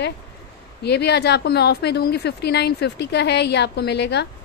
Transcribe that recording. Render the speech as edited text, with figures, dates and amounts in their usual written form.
ये भी आज आपको मैं ऑफ में दूंगी, 59.50 का है, ये आपको मिलेगा।